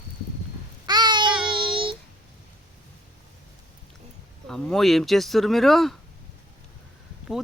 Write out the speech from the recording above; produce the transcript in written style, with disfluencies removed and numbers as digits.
అమ్మో, ఏం చేస్తుర్రు మీరు?